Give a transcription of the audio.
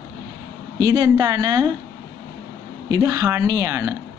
ഇതെന്താണ്? ഇത് ഹണിയാണ്.